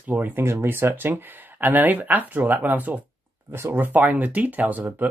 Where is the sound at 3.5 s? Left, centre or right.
Right.